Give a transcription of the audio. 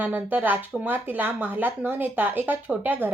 नंतर राजकुमार तिला महालात न नेता एका छोट्या घरात.